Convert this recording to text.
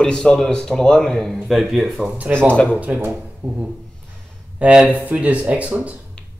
L'histoire de cet endroit, mais Very beautiful. C'est Très bon. Très beau. Très bon. The food is excellent.